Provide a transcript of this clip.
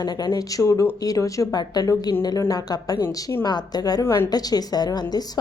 అనగానే, చూడు ఈరోజు బట్టలు గిన్నెలు నాకు అప్పగించి మా అత్తగారు వంట చేశారు అంది.